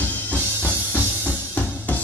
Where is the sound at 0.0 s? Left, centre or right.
Left.